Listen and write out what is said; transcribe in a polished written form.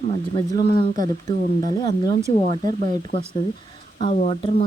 మధ్య మధ్యలో మనం కదుపుతూ ఉండాలి. అందులోంచి వాటర్ బయటకు వస్తుంది. ఆ వాటర్.